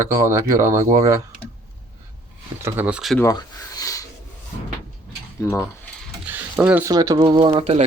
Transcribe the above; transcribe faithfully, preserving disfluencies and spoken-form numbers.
Brakowane pióra na głowie. Trochę na skrzydłach. No. No więc w sumie to by było na tyle.